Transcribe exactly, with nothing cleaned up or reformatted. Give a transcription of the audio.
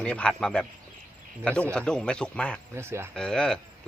นี่ผัดมาแบบ สะดุ้งสะดุ้งไม่สุกมาก เนื้อเสือ เออ